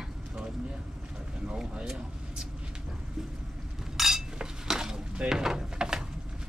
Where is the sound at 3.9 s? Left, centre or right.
Centre.